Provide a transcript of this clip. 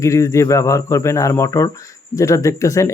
Grease দিয়ে ব্যবহার করবেন। আর মোটর যেটা দেখতেছেন।